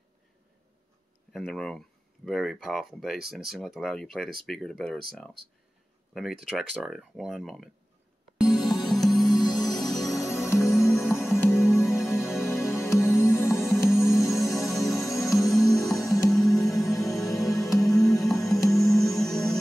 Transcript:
in the room. Very powerful bass, and it seems like the louder you play this speaker, the better it sounds. Let me get the track started. One moment.